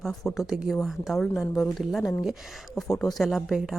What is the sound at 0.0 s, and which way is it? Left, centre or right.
A woman's voice, centre.